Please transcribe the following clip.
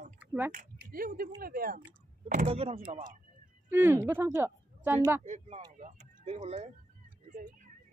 मा? बे उदै बुंलायबाय आं। बे बुदा गोथांसो नामा? गोथांसो जानोबा। दै हरलाय।